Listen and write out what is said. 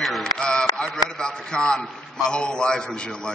Here. I've read about the con my whole life and shit like.